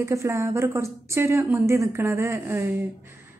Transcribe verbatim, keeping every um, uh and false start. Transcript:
Flavour കുറച്ചൊരു മുന്തി നിൽക്കണത്.